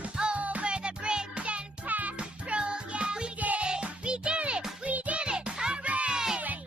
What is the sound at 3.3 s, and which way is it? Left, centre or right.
Music, right.